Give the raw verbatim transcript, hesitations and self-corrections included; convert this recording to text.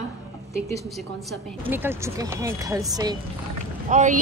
अब देखते हैं इसमें से कौन सा पहन। निकल चुके हैं घर से और।